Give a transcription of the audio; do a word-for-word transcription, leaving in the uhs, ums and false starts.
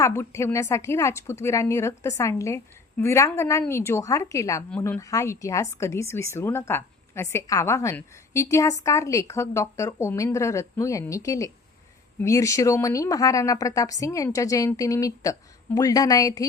शाबूत ठेवण्यासाठी राजपूत वीरांनी रक्त सांडले, वीरांगनांनी जोहार केला, म्हणून हा इतिहास कधीच विसरू नका, असे आवाहन इतिहासकार लेखक डॉक्टर ओमेंद्र रत्नू यांनी केले. वीर शिरोमणी महाराणा प्रताप सिंग यांच्या जयंतीनिमित्त बुलढाणा येथे.